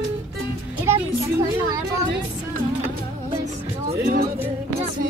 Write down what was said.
Mira mi cajón nuevo.